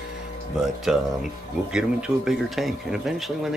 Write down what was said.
But we'll get them into a bigger tank, and eventually when